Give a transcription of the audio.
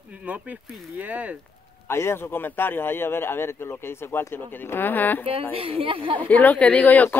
No pispilies. Ahí den sus comentarios, ahí a ver lo que dice Walter y lo que digo yo. Y lo que digo yo,